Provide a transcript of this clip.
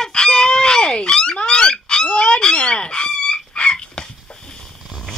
Face! My goodness!